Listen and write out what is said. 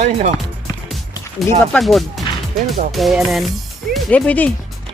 Ano? Hindi pa pagod. Sino to? Kaya ano yan? Hindi, pwede.